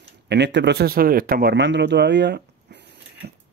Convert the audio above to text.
En este proceso estamos armándolo todavía.